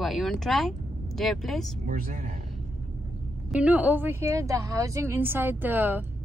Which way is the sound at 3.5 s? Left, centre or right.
Centre.